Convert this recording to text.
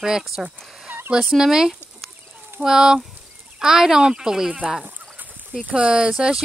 Tricks or listen to me. Well, I don't believe that, because as